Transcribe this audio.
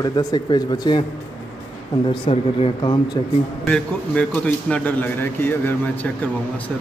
थोड़े 10 एक पेज बचे हैं, अंदर सर कर रहे हैं काम, चेकिंग। मेरे को तो इतना डर लग रहा है कि अगर मैं चेक करवाऊंगा सर।